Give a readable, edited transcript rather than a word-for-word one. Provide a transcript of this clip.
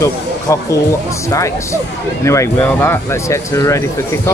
Up Cockle Stacks. Anyway, with all that, let's get to ready for kick-off.